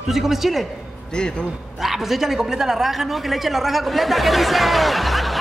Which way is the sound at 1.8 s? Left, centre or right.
Centre.